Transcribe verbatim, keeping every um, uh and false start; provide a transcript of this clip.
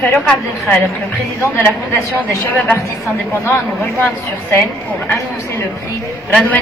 Farouk Abdelkhalek, le président de la Fondation des Shabab Artistes Indépendants, à nous rejoindre sur scène pour annoncer le prix Radouane.